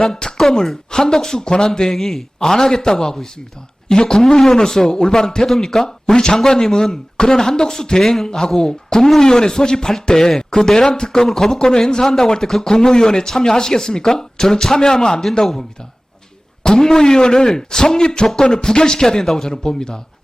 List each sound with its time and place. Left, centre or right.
0.0 s a sound: centre
0.9 s speech: centre
1.9 s speech: centre
16.6 s speech: centre